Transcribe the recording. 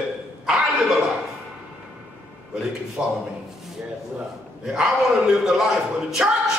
I live a life where they can follow me. Yes, sir. And I want to live the life where the church